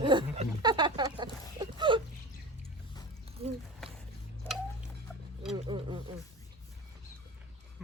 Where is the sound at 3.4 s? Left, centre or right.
Centre.